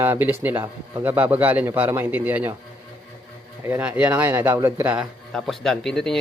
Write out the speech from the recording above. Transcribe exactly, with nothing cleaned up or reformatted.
Bilis nila. Pag babagalin nyo para maintindihan nyo. Ayan na, ayan na nga, na-download ko na. Tapos done. Pindutin nyo.